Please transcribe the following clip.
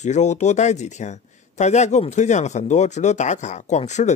徐州多待几天。大家给我们推荐了很多值得打卡逛吃的。